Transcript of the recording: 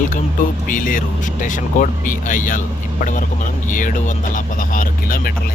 Welcome to Pileru station code PIL. ఇప్పటి వరకు మనం 716 కిలోమీటర్లు.